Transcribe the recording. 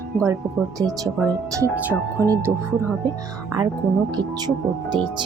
গল্প করতে ইচ্ছে করে। ঠিক যখনই দুপুর হবে আর কোনো কিচ্ছু করতে ইচ্ছে।